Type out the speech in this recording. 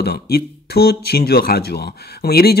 It to 진주어 가주어. 그럼 it is.